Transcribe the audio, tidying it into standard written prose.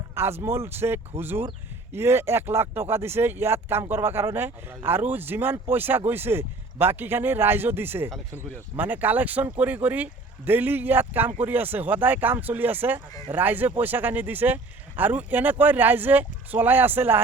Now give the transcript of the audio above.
আজমল শেখ হুজুৰ, ইয়ে 1 লাখ টকা দিছে ইয়াত কাম কৰবাৰ কাৰণে। আৰু যিমান পইচা গৈছে বাকীখিনি ৰাইজো দিছে, মানে কালেকশ্যন কৰি কৰি ডেইলি ইয়াত কাম কৰি আছে, সদায় কাম চলি আছে। ৰাইজে পইচাখিনি দিছে আৰু এনেকৈ ৰাইজে চলাই আছে লাহে।